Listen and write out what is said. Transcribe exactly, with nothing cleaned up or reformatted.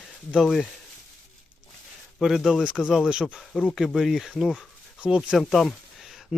Дали, передали, сказали, щоб руки беріг. Ну, хлопцям там.